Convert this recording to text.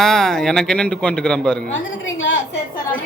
எனக்கு என்னன்னு உட்காந்துக்கிறேன் பாருங்க. வந்துருக்கிறீங்களா? சரி சார்.